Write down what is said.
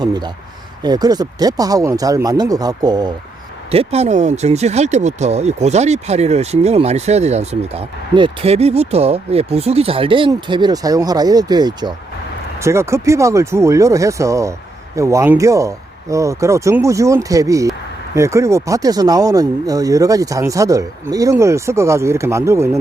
입니다. 예, 그래서 대파하고는 잘 맞는 것 같고, 대파는 정식할 때부터 이 고자리 파리를 신경을 많이 써야 되지 않습니까? 네, 퇴비부터 부숙이 잘 된 퇴비를 사용하라 이렇게 되어 있죠. 제가 커피박을 주 원료로 해서 왕겨, 그리고 정부 지원 퇴비, 그리고 밭에서 나오는 여러 가지 잔사들 뭐 이런 걸 섞어 가지고 이렇게 만들고 있는.